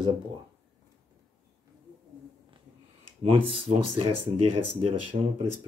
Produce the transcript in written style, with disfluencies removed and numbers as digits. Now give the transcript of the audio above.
Boa. Muitos vão se reacender a chama para.